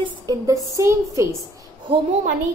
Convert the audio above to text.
In the same phase. Homo মানে।